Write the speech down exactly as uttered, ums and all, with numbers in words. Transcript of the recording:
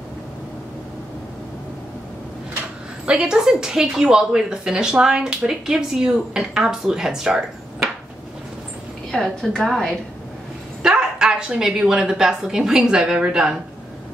Like, it doesn't take you all the way to the finish line, but it gives you an absolute head start. Yeah, it's a guide. That actually may be one of the best looking wings I've ever done.